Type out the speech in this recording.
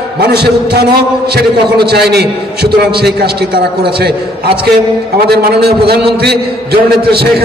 মানুষের উত্থান হোক সেটি কখনো চায়নি। সুতরাং সেই কাজটি তারা করেছে। আজকে আমাদের মাননীয় প্রধানমন্ত্রী জননেত্রী শেখ